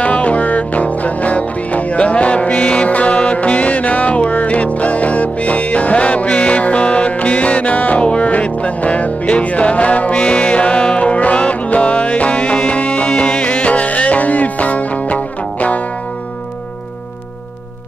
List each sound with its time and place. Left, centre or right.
0.0 s music: left
8.0 s music: left